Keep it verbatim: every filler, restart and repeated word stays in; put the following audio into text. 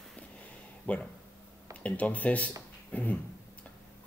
Bueno, entonces.